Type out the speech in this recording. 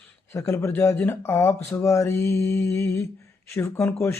सकल प्रजा जिन आप सवारी। सिवकन को।